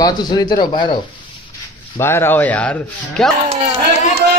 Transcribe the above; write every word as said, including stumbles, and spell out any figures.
बात तो सुनी, इधर आओ, बाहर आओ, बाहर आओ यार। क्या?